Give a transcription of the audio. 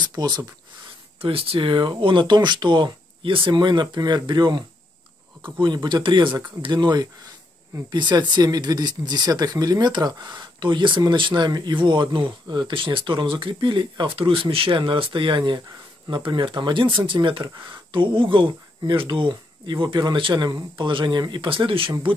Способ. То есть он о том, что если мы, например, берем какой-нибудь отрезок длиной 57,2 мм, то если мы начинаем его одну, точнее, сторону закрепили, а вторую смещаем на расстояние, например, там 1 сантиметр, то угол между его первоначальным положением и последующим будет